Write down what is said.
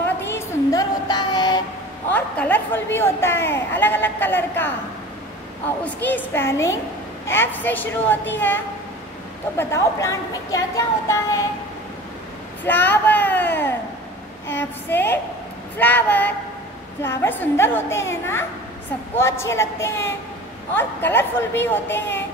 बहुत ही सुंदर होता है और कलरफुल भी होता है, अलग अलग कलर का। और उसकी स्पेलिंग F से शुरू होती है। तो बताओ प्लांट में क्या क्या होता है? फ्लावर, F से फ्लावर। फ्लावर सुंदर होते हैं ना, सबको अच्छे लगते हैं और कलरफुल भी होते हैं।